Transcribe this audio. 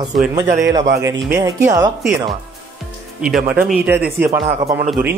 පහසුවෙන්ම ජලය ලබා ගැනීමේ හැකියාවක් තියෙනවා. ඉඩමට මීටර් 250ක පමණ දුරින්.